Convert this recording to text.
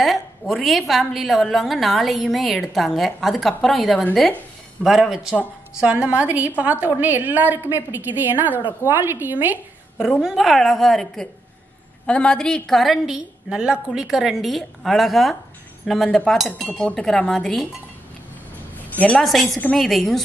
ஒரே ஃபேமிலியில் வரலவங்க நாளையுமே எடுத்தாங்க. அதுக்கப்புறம் இதை வந்து வர வச்சோம். ஸோ அந்த மாதிரி பார்த்த உடனே எல்லாருக்குமே பிடிக்குது. ஏன்னா அதோட குவாலிட்டியுமே ரொம்ப அழகாக இருக்குது. அது மாதிரி கரண்டி, நல்லா குழிக்கரண்டி அழகாக நம்ம இந்த பாத்திரத்துக்கு போட்டுக்கிற மாதிரி எல்லா சைஸுக்குமே இதை யூஸ்.